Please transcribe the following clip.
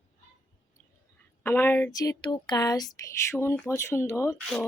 আমার যেহেতু গাছ ভীষণ পছন্দ, তো।